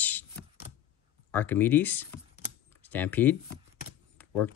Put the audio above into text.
Archimedes, Stampede, Work.